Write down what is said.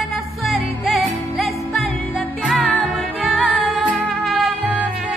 Buena suerte, la espalda te ha volteado.